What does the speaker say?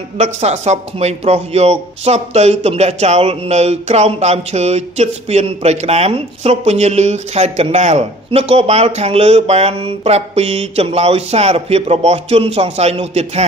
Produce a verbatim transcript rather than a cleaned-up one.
ដឹកសាកសពក្មេងប្រុសយកសពទៅទម្លាក់ចោលនៅក្រោមដើមឈើជិតស្ពានព្រែកក្តាម ស្រុកពញាឮ ខេត្តកណ្ដាល។ នគរបាលខាងលើបានប្រាប់ពីចម្លើយសារភាពរបស់ជនសង្ស័យនោះទៀតថា។